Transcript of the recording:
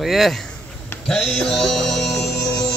Yeah.